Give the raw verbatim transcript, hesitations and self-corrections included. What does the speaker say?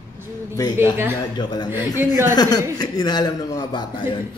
Julie Vega. Vega. Na, joke lang yun. Yung runner. Hindi na alam ng mga bata yun.